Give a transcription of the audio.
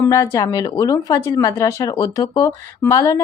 জামিউল উলুম ফাজিল মাদ্রাসার অধ্যক্ষ মাওলানা।